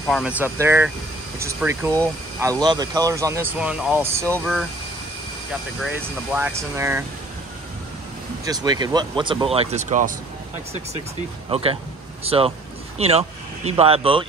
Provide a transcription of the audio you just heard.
Compartments up there, which is pretty cool. I love the colors on this one, all silver. Got the grays and the blacks in there. Just wicked. What's a boat like this cost? Like $660. Okay. So, you know, you buy a boat,